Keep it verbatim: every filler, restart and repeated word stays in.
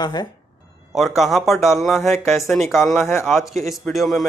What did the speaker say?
है और कहां पर डालना है, कैसे निकालना है, आज के इस वीडियो में मैं।